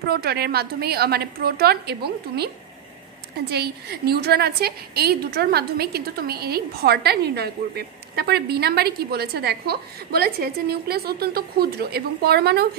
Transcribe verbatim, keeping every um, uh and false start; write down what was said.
প্রোটনের মাধ্যমেই, মানে প্রোটন এবং তুমি যেই নিউট্রন আছে এই দুটোর মাধ্যমেই কিন্তু তুমি এই ভরটা নির্ণয় করবে। তারপরে বি নাম্বারে কি বলেছে দেখো, বলেছে যে নিউক্লিয়াস অত্যন্ত ক্ষুদ্র এবং পরমাণু।